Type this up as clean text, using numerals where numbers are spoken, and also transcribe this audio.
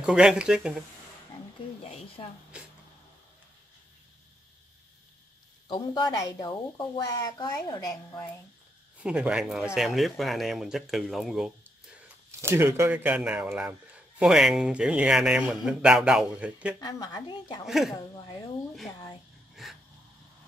Cố gắng hết sức. Anh cứ vậy không? Cũng có đầy đủ, có hoa, có ấy đồ đàng hoàng. Mấy bạn nào xem clip của hai anh em mình chắc cười lộn ruột. Chưa có cái kênh nào làm món ăn kiểu như hai anh em mình đau đầu thiệt chứ. Anh mở cái chậu anh cười hoài luôn á trời.